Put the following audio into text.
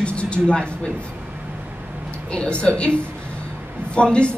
To do life with. You know, so if from this